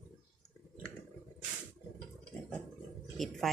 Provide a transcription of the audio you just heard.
แล้วก็ปิดไฟ